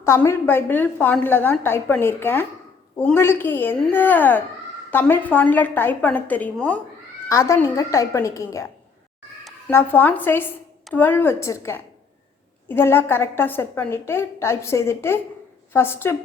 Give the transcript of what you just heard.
Tamil Bible ஃபாண்டில் தான் type பண்ணியிருக்கேன். உங்களுக்கு எந்த தமிழ் ஃபாண்டில் டைப் பண்ண தெரியுமோ அதை நீங்கள் டைப் பண்ணிக்கிங்க. நான் ஃபாண்ட் சைஸ் 12 வச்சுருக்கேன். இதெல்லாம் கரெக்டாக செட் பண்ணிவிட்டு டைப் செய்துட்டு ஃபஸ்ட்டு.